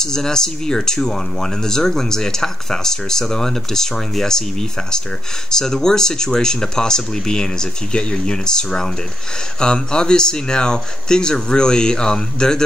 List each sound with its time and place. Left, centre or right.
0.0 s speech: centre